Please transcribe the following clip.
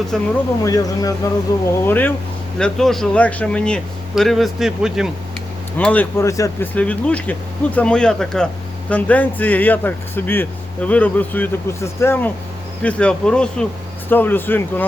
Це ми робимо, я вже неодноразово говорив, для того, що легше мені перевести потім малих поросят після відлучки. Ну, це моя така тенденція, я так собі виробив свою таку систему. Після опоросу ставлю свинку на